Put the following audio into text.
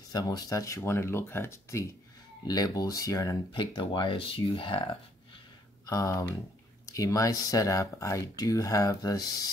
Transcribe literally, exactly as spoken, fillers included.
Thermostat, you want to look at the labels here and then pick the wires you have. Um, in my setup, I do have this.